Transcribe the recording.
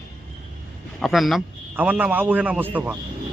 আপনার নাম? আমার নাম আবু হেনা মোস্তফা।